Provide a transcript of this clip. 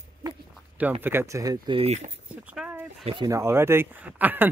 Don't forget to hit the subscribe if you're not already, and